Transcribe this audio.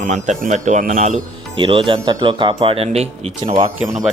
అంతటిని బట్టి వందనాలు. ఈ రోజు అంతట్లో కాపాడండి. ఇచ్చిన వాక్యమును బట్టి.